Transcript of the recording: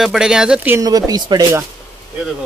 पड़ेगा यहाँ से, 3 रुपये पीस पड़ेगा। ये देखो।